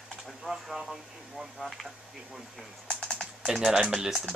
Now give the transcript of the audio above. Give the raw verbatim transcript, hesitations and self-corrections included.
I drop down, shoot one time, get one kill. And then I molest.